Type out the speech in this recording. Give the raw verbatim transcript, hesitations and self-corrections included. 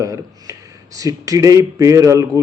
சிற்றிடை பேரல்குல்.